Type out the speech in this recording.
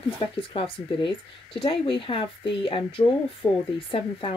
Welcome to Becky's Crafts and Goodies. Today we have the draw for the 7,000.